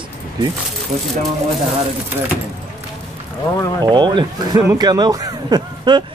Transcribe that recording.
Aqui. Vou te dar uma moeda rara de presente. Olha, não quer não.